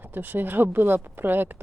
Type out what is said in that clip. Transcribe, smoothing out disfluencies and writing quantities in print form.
То, що я робила по проекту.